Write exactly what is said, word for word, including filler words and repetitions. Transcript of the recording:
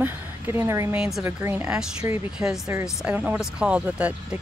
Getting the remains of a green ash tree because there's, I don't know what it's called, but that they